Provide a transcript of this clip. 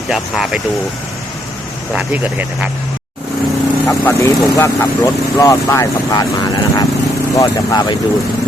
จะพาไปดู สถานที่เกิดเหตุนะครับ ครับตอนนี้ผมก็ขับรถลอดใต้สะพานมาแล้วนะครับ ก็จะพาไปดู